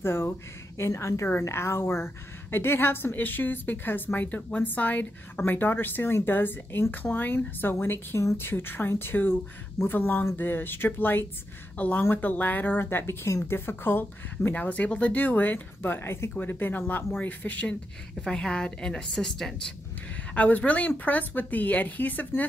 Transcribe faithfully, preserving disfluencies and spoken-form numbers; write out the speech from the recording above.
Though, in under an hour. I did have some issues because my one side, or my daughter's ceiling, does incline. So when it came to trying to move along the strip lights along with the ladder, that became difficult. I mean, I was able to do it, but I think it would have been a lot more efficient if I had an assistant. I was really impressed with the adhesiveness.